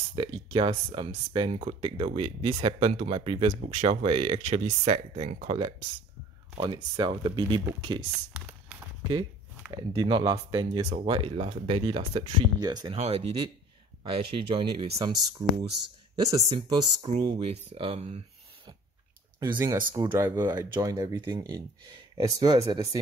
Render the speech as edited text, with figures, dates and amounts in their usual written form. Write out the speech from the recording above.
That IKEA's span could take the weight. This happened to my previous bookshelf where it actually sagged and collapsed on itself, the Billy bookcase. Okay, and did not last 10 years or what, it barely lasted 3 years. And how I did it, I actually joined it with some screws. Just a simple screw with using a screwdriver, I joined everything in, as well as at the same